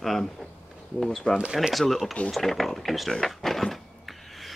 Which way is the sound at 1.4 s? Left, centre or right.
Right.